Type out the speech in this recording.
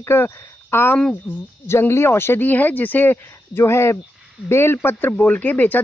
एक आम जंगली औषधि है जिसे जो है बेलपत्र बोल के बेचा।